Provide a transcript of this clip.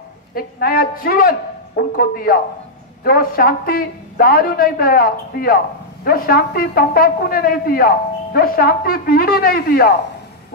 एक नया जीवन उनको दिया। जो शांति दारू नहीं दिया, जो शांति तंबाकू ने नहीं दिया, जो शांति बीड़ी नहीं दिया।